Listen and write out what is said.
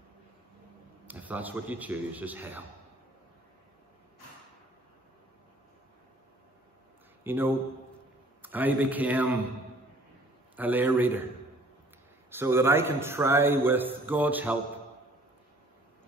If that's what you choose, is hell. You know, I became a lay reader so that I can try with God's help.